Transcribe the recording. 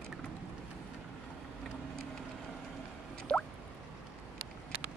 (no speech)